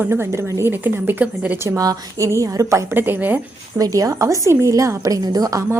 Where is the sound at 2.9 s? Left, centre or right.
Right.